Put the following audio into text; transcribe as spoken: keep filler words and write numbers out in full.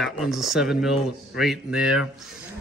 That one's a seven mil right in there.